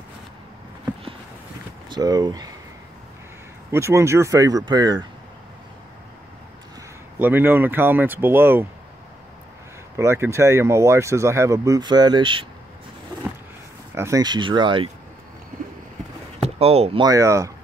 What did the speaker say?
So, which one's your favorite pair? Let me know in the comments below. But I can tell you, my wife says I have a boot fetish. I think she's right. Oh, my